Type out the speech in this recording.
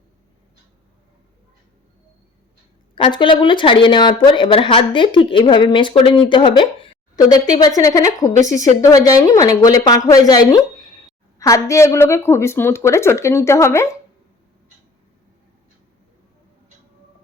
কাঁচকলাগুলো ছাড়িয়ে নেওয়ার পর এবার হাত দিয়ে ঠিক এইভাবে মেশ করে নিতে হবে। তো দেখতেই পাচ্ছেন এখানে খুব বেশি সেদ্ধ হয়ে যায়নি, মানে গলে পাক হয়ে যায়নি। হাত দিয়ে এগুলোকে খুবই স্মুথ করে চটকে নিতে হবে।